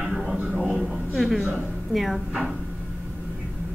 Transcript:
Younger ones and the older ones, so. Yeah.